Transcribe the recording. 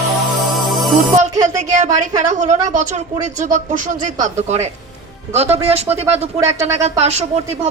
Football খেলতে গিয়ে আর বাড়ি ফেরা হলো না বছর 20-র যুবক প্রসেনজিৎ বাদ্যকরের। গত বৃহস্পতিবার দুপুর 1টা নাগাদ পার্শ্ববর্তী।